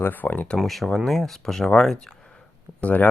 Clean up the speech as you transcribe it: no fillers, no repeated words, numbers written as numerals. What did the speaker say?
Телефоні, тому що вони споживають заряд.